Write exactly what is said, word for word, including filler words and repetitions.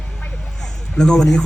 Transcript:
แล้วก็วันนี้